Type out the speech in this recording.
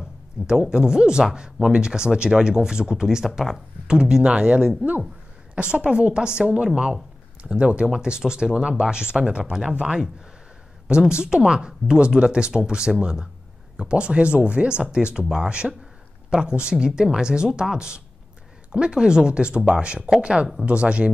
Então, eu não vou usar uma medicação da tireoide igual um fisiculturista para turbinar ela. Não. É só para voltar a ser o normal. Entendeu? Eu tenho uma testosterona baixa. Isso vai me atrapalhar? Vai. Mas eu não preciso tomar duas Durateston por semana. Eu posso resolver essa testo baixa para conseguir ter mais resultados. Como é que eu resolvo testo baixa? Qual que é a dosagem?